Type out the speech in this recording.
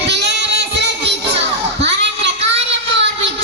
േറെ ശ്രദ്ധിച്ചു പറഞ്ഞ കാര്യം ഓർമ്മിച്ചു.